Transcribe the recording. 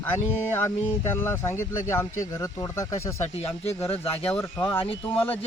आणि आम्ही त्यांना सांगितलं की आमचे घरं तोडता कशासाठी, आमचे घरं जाग्यावर ठेवा आणि तुम्हाला जे.